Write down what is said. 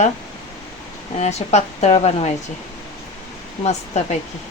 आणि असे पातळ बनवायचे मस्तपैकी.